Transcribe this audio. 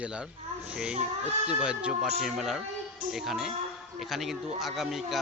জেলার সেই ঐতিহ্যবাহী ভাটির মেলার এখানে কিন্তু আগামীকাল।